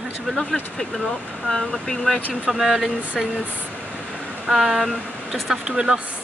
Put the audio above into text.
It'll be lovely to pick them up. We've been waiting for Merlin since just after we lost